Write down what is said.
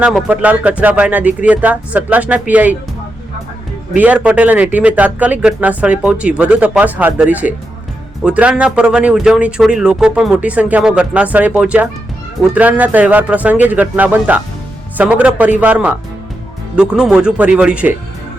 મફતલાલ કચરાભાઈના દીકરી હતા. Satlasana PI BR Patel અને ટીમે તાત્કાલિક ઘટના સ્થળે પહોંચી વધુ તપાસ હાથ ધરી છે. ઉત્તરાયણના પર્વની ઉજવણી છોડી લોકો પણ મોટી સંખ્યામાં ઘટના સ્થળે પહોંચ્યા. ઉત્તરાયણના તહેવાર પ્રસંગે જ ઘટના બનતા સમગ્ર પરિવારમાં દુઃખનું મોજું ફરી વળ્યું છે.